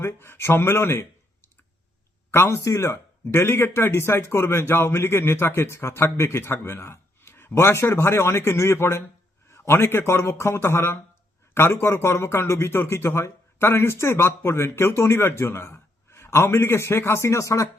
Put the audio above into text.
সম্মেলনে councillor ডেলিগেটরা decide করবেন যে আওয়ামী লীগের নেতাকে থাকবে কি থাকবে না। বয়সের ভারে অনেকে নুয়ে পড়েন, অনেকে কর্মক্ষমতা হারান, কারো কারো কর্মকাণ্ড বিতর্কিত হয়, তারা নিশ্চয়ই বাদ পড়বেন, কেউ তো অনিবার্য না। আওয়ামী লীগের শেখ হাসিনা ছাড়া।